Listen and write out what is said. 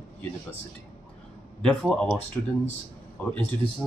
University. Therefore, our students, our institutions.